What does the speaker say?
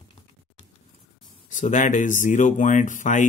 So that is 0.5.